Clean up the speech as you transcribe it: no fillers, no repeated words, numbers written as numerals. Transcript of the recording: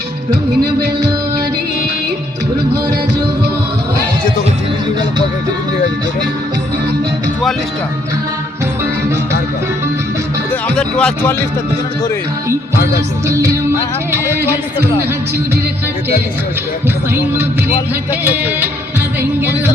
রঙিন বেলোয়ারি তোর ভরা যৌবন। যে তোকে টিফিন দিয়ে গেল, কটা টিফিন দিয়ে গেছে তোকে? 44টা। কার কার? ওদের আমাদের 44টা দুজনের ধরে। এই পলাশতলির মাঠে সোনাঝুরির ঘাটে, 43টা হয়েছিল, একটা উপাই নদীর ঘাটে হারাই গেল।